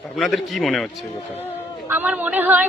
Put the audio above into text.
আপনাদের কি মনে হচ্ছে এই ব্যাপারে? আমার মনে হয়।